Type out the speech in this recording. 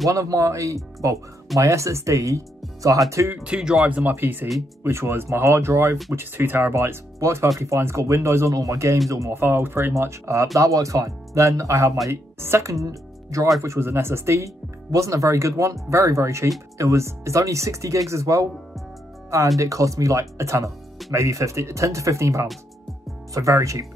One of my, well, my SSD, so I had two drives in my PC, which was my hard drive, which is 2 terabytes, works perfectly fine. It's got Windows on, all my games, all my files, pretty much. That works fine. Then I have my second drive, which was an SSD. Wasn't a very good one, very, very cheap. It's only 60 gigs as well, and it cost me like a tenner, maybe 10 to 15 pounds. So very cheap.